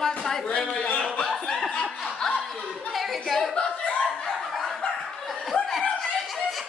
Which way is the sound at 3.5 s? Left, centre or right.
Left.